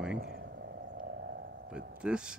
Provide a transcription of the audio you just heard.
But this